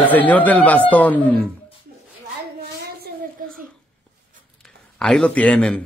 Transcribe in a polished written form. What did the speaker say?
El señor del bastón. Ahí lo tienen.